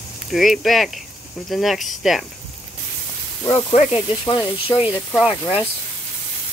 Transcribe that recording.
Be right back with the next step. Real quick, I just wanted to show you the progress.